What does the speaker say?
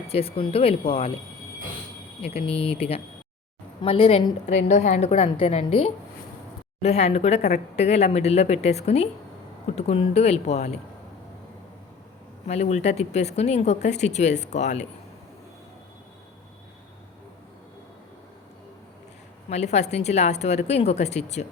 చేసుకుంటూ వెళ్ళిపోవాలి ఇక నీట్గా. మళ్ళీ రెండో హ్యాండ్ కూడా అంతేనండి. రెండో హ్యాండ్ కూడా కరెక్ట్గా ఇలా మిడిల్లో పెట్టేసుకుని కుట్టుకుంటూ వెళ్ళిపోవాలి. మళ్ళీ ఉల్టా తిప్పేసుకుని ఇంకొక స్టిచ్ వేసుకోవాలి. మళ్ళీ ఫస్ట్ నుంచి లాస్ట్ వరకు ఇంకొక స్టిచ్.